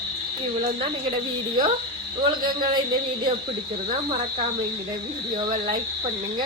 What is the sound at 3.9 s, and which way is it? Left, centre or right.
Cricket, centre.